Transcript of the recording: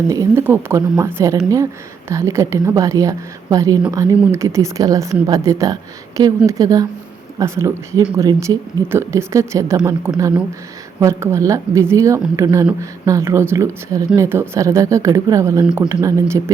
ఎందుకు ఒప్పుకోనమ్మా? శరణ్య తాళి కట్టిన భార్యను హనీమూన్కి తీసుకెళ్లాల్సిన బాధ్యత కే ఉంది కదా. అసలు విషయం గురించి నీతో డిస్కస్ చేద్దాం అనుకున్నాను. వర్క్ వల్ల బిజీగా ఉంటున్నాను. 4 రోజులు శరణ్యతో సరదాగా గడిపి రావాలనుకుంటున్నానని చెప్పి.